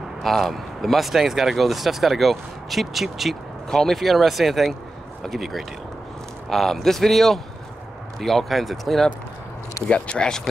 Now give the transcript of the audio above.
The Mustang's got to go. The stuff's got to go. Cheap, cheap, cheap. Call me if you're interested in anything. I'll give you a great deal. This video, be all kinds of cleanup. We got trash cleanup.